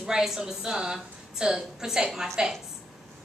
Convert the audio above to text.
Rays from the sun to protect my face.